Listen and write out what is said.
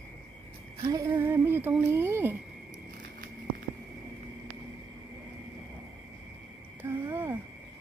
ใครเอ่ยมาอยู่ตรงนี้ เธอ